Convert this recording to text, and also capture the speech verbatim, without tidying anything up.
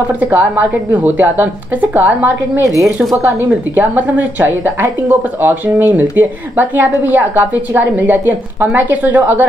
फिर से car market भी होते आता हूँ। वैसे कार मार्केट में rare super car नहीं मिलती क्या? मतलब मुझे चाहिए था, I think वो बस ऑप्शन में ही मिलती है। बाकी यहाँ पे भी काफ़ी अच्छी कारें मिल जाती है। और मैं क्या सोच रहा हूँ, अगर।